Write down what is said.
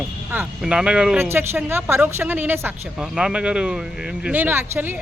మీ నాన్నగారు ప్రత్యక్షంగా పరోక్షంగా నేనే సాక్ష్యం. నాన్నగారు ఏం చేస్తారు? నేను యాక్చువల్లీ